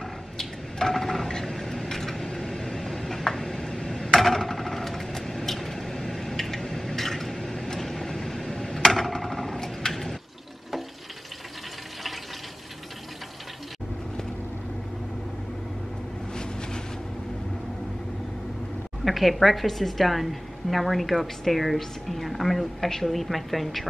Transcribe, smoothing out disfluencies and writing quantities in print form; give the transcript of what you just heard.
Okay, breakfast is done. Now we're gonna go upstairs and I'm gonna actually leave my phone charged.